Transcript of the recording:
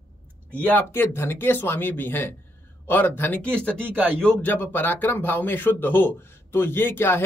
ये आपके धन के स्वामी भी हैं और धन की स्थिति का योग जब पराक्रम भाव में शुद्ध हो तो ये क्या है?